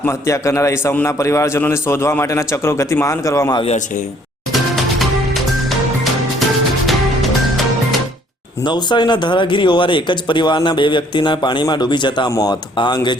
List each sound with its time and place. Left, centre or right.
0.1 s speech: left
4.5 s music: centre
6.8 s music: centre
8.6 s a man's voice: left
12.3 s speech: left
12.7 s a man's voice: left